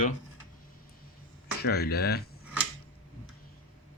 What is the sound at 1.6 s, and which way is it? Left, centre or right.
Speech, left.